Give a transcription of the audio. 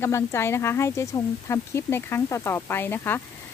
กำลังใจนะคะ ให้เจ๊ชงทำคลิปในครั้งต่อๆไปนะคะ